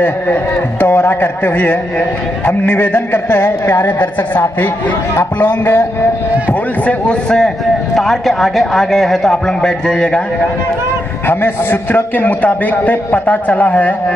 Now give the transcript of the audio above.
दौरा करते हुए हम निवेदन करते हैं, प्यारे दर्शक साथी, आप लोग भूल से उस तार के आगे आ गए हैं तो आप लोग बैठ जाइएगा। हमें सूत्रों के मुताबिक पता चला है।